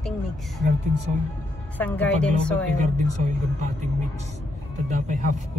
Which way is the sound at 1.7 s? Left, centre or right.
Centre.